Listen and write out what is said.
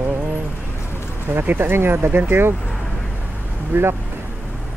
Oo. So nakita ninyo, daghan kayo bulak.